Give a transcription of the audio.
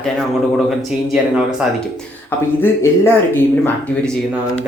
അങ്ങോട്ടും ഇങ്ങോട്ടൊക്കെ ചേഞ്ച് ചെയ്യാൻ നിങ്ങൾക്ക് സാധിക്കും. അപ്പോൾ ഇത് എല്ലാ ഒരു ഗെയിമിലും ആക്ടിവേറ്റ് ചെയ്യുന്നതാണ്.